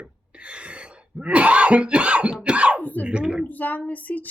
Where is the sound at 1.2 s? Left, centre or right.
Right.